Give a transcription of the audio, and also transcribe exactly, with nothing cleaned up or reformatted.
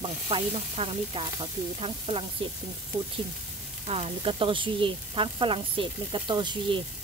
บั้งไฟเนาะทางอเมริกาเขาถือทางฝรั่งเศสเป็น fourteen อ่าหรือ quatorze juillet ทางฝรั่งเศสเป็น quatorze juillet.